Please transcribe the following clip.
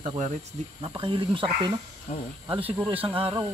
Kuya Ritz, napakahilig mo sa kape, no? Oo. Halos siguro isang araw,